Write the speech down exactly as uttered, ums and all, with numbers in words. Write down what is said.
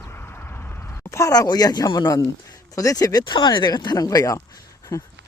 파라고 이야기하면은 도대체 몇 화 만에 되겠다는 거야.